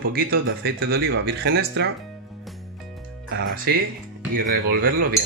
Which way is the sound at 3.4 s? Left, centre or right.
Right.